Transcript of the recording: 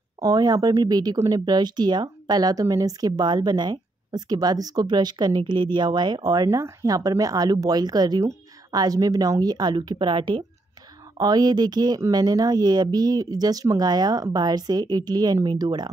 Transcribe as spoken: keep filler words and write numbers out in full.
और यहाँ पर मेरी बेटी को मैंने ब्रश दिया, पहला तो मैंने उसके बाल बनाए, उसके बाद उसको ब्रश करने के लिए दिया हुआ है। और ना यहाँ पर मैं आलू बॉईल कर रही हूँ, आज मैं बनाऊँगी आलू के पराठे। और ये देखिए मैंने ना ये अभी जस्ट मंगाया बाहर से इडली एंड मेदू वड़ा।